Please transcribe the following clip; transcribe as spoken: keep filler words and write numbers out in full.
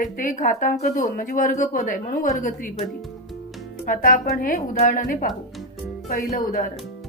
ते घातांक दोन म्हणजे वर्गपद आहे म्हणून वर्ग त्रिपदी. आता आपण हे उदाहरणाने पाहू. पहिलं उदाहरण.